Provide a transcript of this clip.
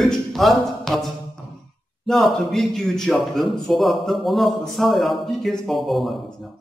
3, at, at. Ne yaptım? 1, 2, 3 yaptım. Sola attım. Ondan sonra sağ ayağım bir kez pompalama hareketini yaptım.